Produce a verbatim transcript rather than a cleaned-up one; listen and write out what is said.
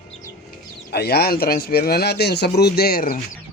Ayan, transfer na natin sa brooder.